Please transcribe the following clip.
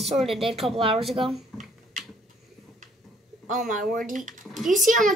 Sort of did a couple hours ago. Oh my word, do you see how much